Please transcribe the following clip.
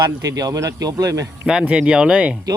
วันทีเดียวไม่เนาะจบเลยไหม บ้านเทียเดียวเลย จ